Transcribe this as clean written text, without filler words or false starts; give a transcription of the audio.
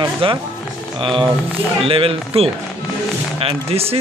Of the level 2, and this.